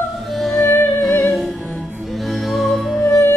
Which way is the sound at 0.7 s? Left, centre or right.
Left.